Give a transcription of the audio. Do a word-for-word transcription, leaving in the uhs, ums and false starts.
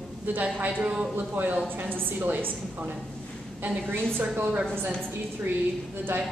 the dihydrolipoyl transacetylase component, and the green circle represents E three, the